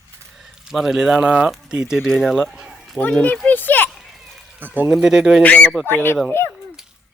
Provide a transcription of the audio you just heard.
പറഞ്ഞില്ലേ, ഇതാണ് ആ തീറ്റ ഇട്ട് കഴിഞ്ഞാലുള്ള പൊങ്ങും തീറ്റ ഇട്ട് കഴിഞ്ഞാലുള്ള പ്രത്യേകത ഇതാണ്.